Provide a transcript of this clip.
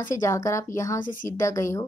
से जाकर आप यहाँ से सीधा गए हो।